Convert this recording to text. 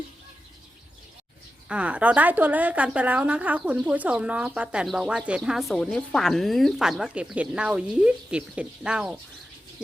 เราได้ตัวเลขกันไปแล้วนะคะ คุณผู้ชมเนาะป้าแตนบอกว่า750นี่ฝันว่าเก็บเห็ดเน่ายี่เก็บเห็ดเน่า